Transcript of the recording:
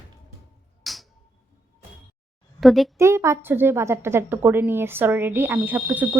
তো দেখতেই পাচ্ছ যে বাজার টাজার তো করে নিয়ে এসছে অলরেডি। আমি সব কিছু।